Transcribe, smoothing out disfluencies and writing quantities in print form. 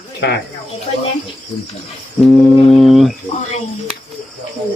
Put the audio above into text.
ใช่ อืม